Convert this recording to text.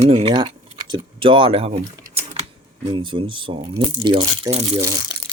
1เนี่ยสุดยอดเลยครับผม102นิดเดียวแต้มเดียวครับ